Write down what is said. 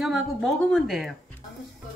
양념하고 먹으면 돼요.